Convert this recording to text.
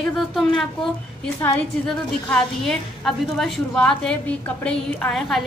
देखिए दोस्तों, हमने आपको ये सारी चीज़ें तो दिखा दी हैं। अभी तो भाई शुरुआत है, अभी कपड़े ही आए खाली।